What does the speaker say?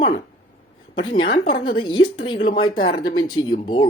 പക്ഷെ ഞാൻ പറഞ്ഞത് ഈ സ്ത്രീകളുമായി താരതമ്യം ചെയ്യുമ്പോൾ.